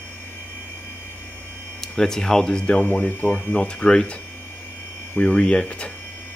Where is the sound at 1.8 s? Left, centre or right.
Centre.